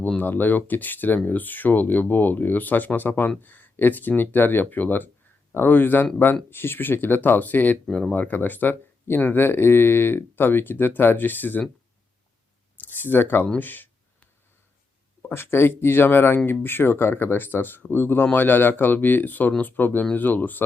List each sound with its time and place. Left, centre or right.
0.2 s speech: left
7.9 s speech: centre
8.1 s speech: left
12.7 s a sound: left
13.6 s speech: left
15.2 s speech: left